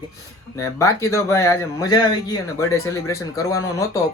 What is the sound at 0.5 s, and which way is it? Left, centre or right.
Speech, centre.